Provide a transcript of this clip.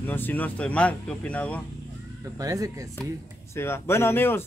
No, si no estoy mal, ¿qué opinas vos? Me parece que sí. Sí, va. Bueno, amigos.